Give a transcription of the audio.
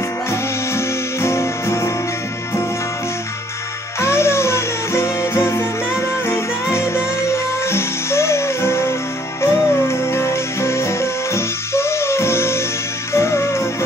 Way. I don't wanna be just a memory, baby. Yeah. Ooh, ooh, ooh, ooh, ooh.